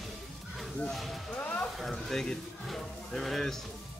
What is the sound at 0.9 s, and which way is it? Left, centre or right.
Music, centre.